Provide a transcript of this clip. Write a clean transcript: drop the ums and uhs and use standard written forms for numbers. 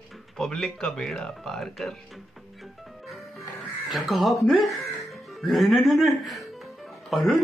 Public का बेड़ा पार कर। क्या कहा आपने? नहीं नहीं नहीं नहीं, अरे।